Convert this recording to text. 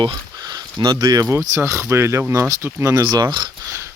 На диво, ця хвиля у нас тут на низах.